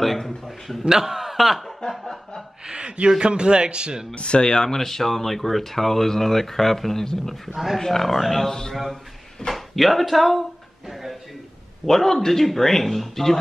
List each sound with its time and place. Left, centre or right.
0.0 s speech: centre
0.8 s a man's voice: centre
1.9 s speech: centre
2.6 s speech: right
4.1 s speech: left
4.6 s speech: centre
7.5 s a man's voice: centre
11.8 s speech: centre